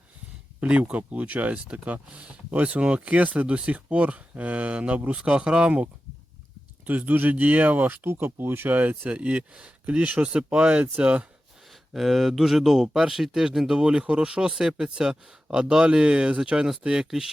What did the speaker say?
Плівка виходить така. Ось воно кисле до сих пор на брусках рамок. Тобто дуже дієва штука виходить, і кліщ осипається дуже довго. Перший тиждень доволі хорошо сипеться, а далі, звичайно, стає кліщ.